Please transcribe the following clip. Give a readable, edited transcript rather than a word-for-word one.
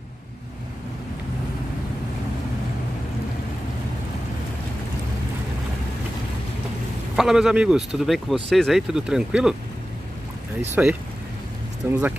Fala, meus amigos, tudo bem com vocês aí? Tudo tranquilo? É isso aí. Estamos aqui.